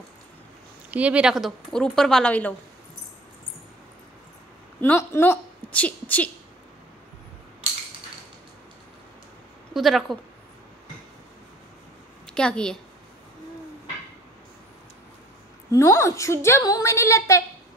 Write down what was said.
ये भी रख दो और ऊपर वाला भी लो। नो नो, छी छी, उधर रखो। क्या किए? नो, छुज्जे मुंह में नहीं लेते।